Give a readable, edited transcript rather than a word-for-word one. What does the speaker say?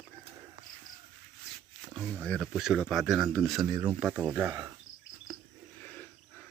Oh, ayan na po sila, Father, nandun sa mayroong patola.